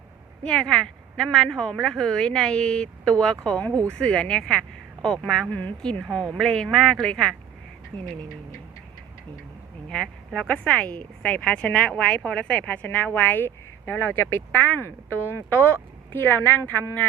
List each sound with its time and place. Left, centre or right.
0.4 s speech: centre
5.5 s speech: centre
9.9 s speech: centre; by 16.8 s left